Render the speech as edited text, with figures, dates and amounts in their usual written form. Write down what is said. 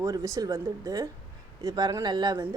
ஒரு விசில் வந்துடுது. இது பாருங்கள், நல்லா வந்து.